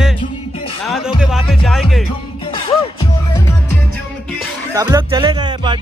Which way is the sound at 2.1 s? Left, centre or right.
Centre.